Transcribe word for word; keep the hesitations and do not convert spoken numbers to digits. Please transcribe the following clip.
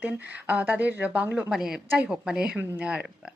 তাদের বাংলো, মানে যাই হোক, মানে।